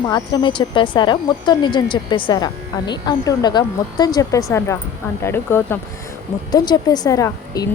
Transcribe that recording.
మాత్రమే చెప్పేశారా, మొత్తం నిజం చెప్పేశారా అని అంటుండగా మొత్తం చెప్పేశానురా అంటాడు గౌతమ్. మొత్తం చెప్పేశారా?